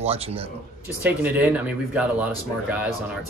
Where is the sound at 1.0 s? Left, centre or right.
Centre.